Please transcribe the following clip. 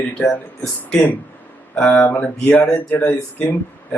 Return scheme, মানে VRS যেটা scheme.